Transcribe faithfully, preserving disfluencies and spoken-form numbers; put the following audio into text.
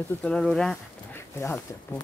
Tutta la Lorena, peraltro appunto.